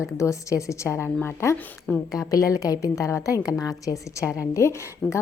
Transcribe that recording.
దోశ చేసి ఇచ్చారనమాట. ఇంకా పిల్లలకి అయిపోయిన తర్వాత ఇంకా నాకు చేసి ఇచ్చారండి. ఇంకా.